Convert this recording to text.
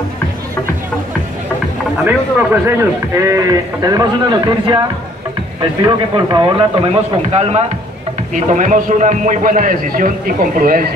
Amigos orocueseños, tenemos una noticia. Les pido que por favor la tomemos con calma y tomemos una muy buena decisión y con prudencia.